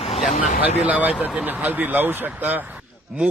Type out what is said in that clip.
ज्यांना हळदी लावायचा त्यांनी हळदी लावू शकता. मूग.